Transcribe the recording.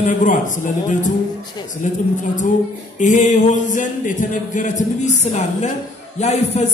ተነግሯል። ስለ ልደቱ፣ ስለ ጥምቀቱ ይሄ ይሆን ዘንድ የተነገረ ትንቢት ስላለ ያ።